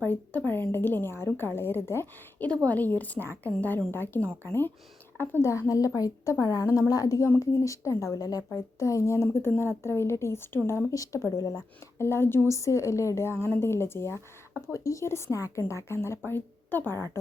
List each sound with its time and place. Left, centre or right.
0.0 s a woman's voice: left
5.1 s speech: right
5.4 s a woman's voice: left
10.9 s speech: left
11.9 s a woman's voice: left